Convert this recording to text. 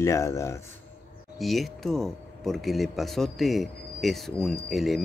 Heladas. Y esto porque el epazote es un elemento.